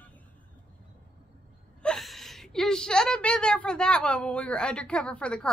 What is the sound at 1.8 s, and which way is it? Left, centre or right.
A woman's voice, centre.